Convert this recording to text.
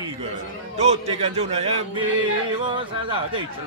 Tutte 'e canzoni, evviva,